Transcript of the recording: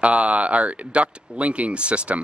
Our duct linking system.